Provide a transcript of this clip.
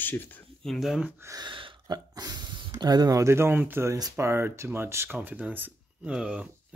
Shift in them. I don't know, they don't inspire too much confidence.